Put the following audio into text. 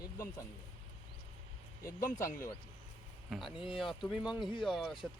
एकदम चांगली आहे, एकदम चांगले वाटले. आणि तुम्ही मग ही शेतकरी.